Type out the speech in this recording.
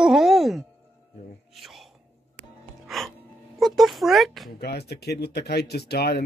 Home. Yo. What the frick? Yo, guys, the kid with the kite just died and